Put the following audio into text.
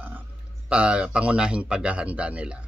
Pangunahing paghahanda nila.